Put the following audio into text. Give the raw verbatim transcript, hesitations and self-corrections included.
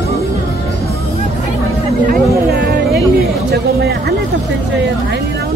아이라, 엘리 저거 뭐야, 하늘떡 근처에 다인이 나오는.